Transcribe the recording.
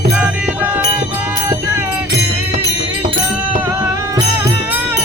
करील माझे हित.